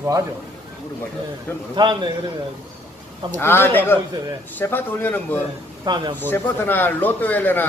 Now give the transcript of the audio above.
좋아하죠. 네. 다음에 그러면 한번 훈련을 한번 보여주세요. 예. 셰퍼드 훈련은 뭐 네, 다음에 한번 셰퍼드나 로트웰러나.